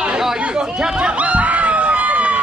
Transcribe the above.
Tap, tap.